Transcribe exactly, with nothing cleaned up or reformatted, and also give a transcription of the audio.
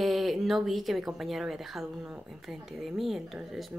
Eh, no vi que mi compañero había dejado uno enfrente de mí, entonces.